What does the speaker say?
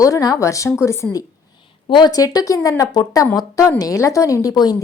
జోరున వర్షం కురిసింది. ఓ చెట్టు కిందన్న పుట్ట మొత్తం నీళ్లతో నిండిపోయింది.